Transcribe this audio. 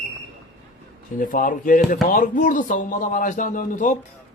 Şimdi Faruk yerinde. Faruk vurdu. Savunmada barajdan döndü top.